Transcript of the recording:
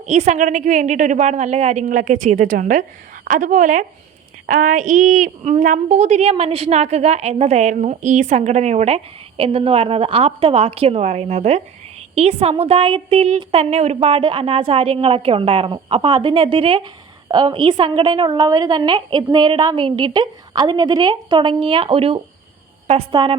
ഈ സംഘടനയ്ക്ക് വേണ്ടിയിട്ട് ഒരുപാട് നല്ല കാര്യങ്ങളൊക്കെ ചെയ്തിട്ടുണ്ട്. അതുപോലെ ഈ നമ്പൂതിരിയെ മനുഷ്യനാക്കുക എന്നതായിരുന്നു ഈ സംഘടനയുടെ എന്തെന്ന് പറയുന്നത് ആപ്തവാക്യം എന്ന് പറയുന്നത്. ഈ സമുദായത്തിൽ തന്നെ ഒരുപാട് അനാചാര്യങ്ങളൊക്കെ ഉണ്ടായിരുന്നു. അപ്പോൾ അതിനെതിരെ ഈ സംഘടന ഉള്ളവർ തന്നെ നേരിടാൻ വേണ്ടിയിട്ട് അതിനെതിരെ തുടങ്ങിയ ഒരു പ്രസ്ഥാനം.